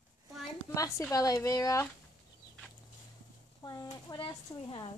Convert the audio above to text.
One. Massive aloe vera plant. What else do we have?